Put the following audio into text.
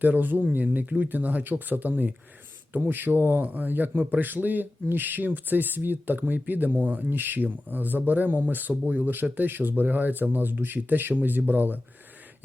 розумні, не клюйте на гачок сатани. Тому що як ми прийшли ні з чим в цей світ, так ми і підемо ні з чим. Заберемо ми з собою лише те, що зберігається в нас в душі, те, що ми зібрали.